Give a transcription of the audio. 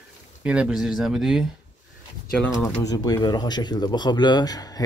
Belə bir zirzəmidir. Gələn adam özü bu evə rahat şəkildə baxa bilər.